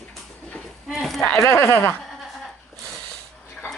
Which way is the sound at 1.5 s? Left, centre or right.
Left.